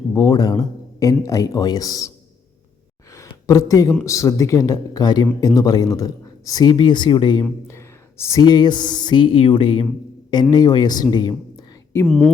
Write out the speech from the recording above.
ബോർഡാണ് NIOS. പ്രത്യേകം ശ്രദ്ധിക്കേണ്ട കാര്യം എന്ന് പറയുന്നത് CBSEയുടെയും CISCEയുടെയും NIOSന്റെയും ഈ